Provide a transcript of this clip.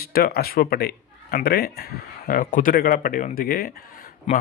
ಅಶ್ವಪಡೆ, ಅಂದರೆ ಕುದುರೆಗಳ ಪಡೆಯೊಂದಿಗೆ.